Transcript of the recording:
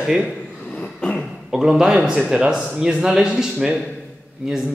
Oglądając je teraz, nie znaleźliśmy, nie.